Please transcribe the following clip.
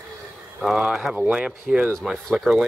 I have a lamp here. This is my flicker lamp.